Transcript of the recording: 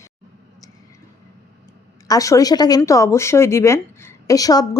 আর সরিষাটা কিন্তু অবশ্যই দিবেন। এই সব।